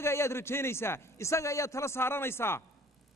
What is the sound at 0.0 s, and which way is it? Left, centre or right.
A man's voice, left.